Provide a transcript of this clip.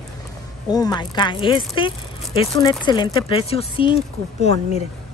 Oh my God, este es un excelente precio sin cupón, miren.